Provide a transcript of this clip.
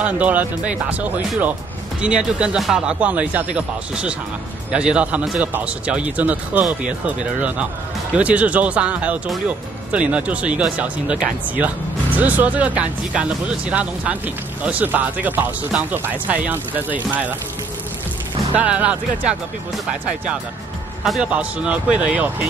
很多了，准备打车回去喽。今天就跟着哈达逛了一下这个宝石市场啊，了解到他们这个宝石交易真的特别特别的热闹，尤其是周三还有周六，这里呢就是一个小型的赶集了。只是说这个赶集赶的不是其他农产品，而是把这个宝石当做白菜一样子在这里卖了。当然了，这个价格并不是白菜价的，它这个宝石呢贵的也有，便宜。